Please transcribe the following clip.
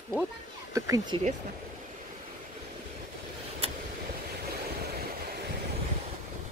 Вот так интересно.